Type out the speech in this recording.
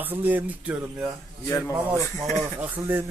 Akıllı yemlik diyorum ya. Yer mamalık. Mamalık. Akıllı yemlik.